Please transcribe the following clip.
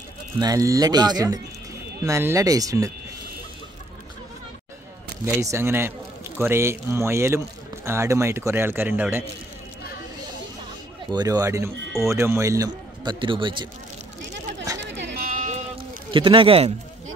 നല്ല ടേസ്റ്റ് ഉണ്ട്, നല്ല ടേസ്റ്റ് ഉണ്ട് ഗൈസ്. അങ്ങനെ കുറേ മുയലും ആടുമായിട്ട് കുറേ ആൾക്കാരുണ്ട് അവിടെ. ഓരോ ആടിനും ഓരോ മുയലിനും 10 രൂപ വെച്ച്. കിത്തനൊക്കെ?